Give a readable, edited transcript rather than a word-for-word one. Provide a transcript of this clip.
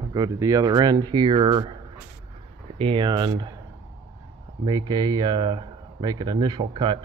I'll go to the other end here and make an initial cut.